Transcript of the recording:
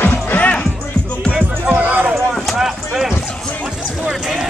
Yeah. Coming out of one, Matt Fink. What's the score, Dave?